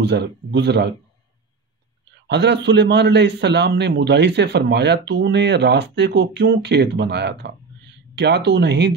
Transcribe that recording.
गुजरा। हज़रत सुलेमान अलैहिस्सलाम ने मुदाई से फरमाया, तूने रास्ते को क्यों खेत बनाया था? क्या तू नहीं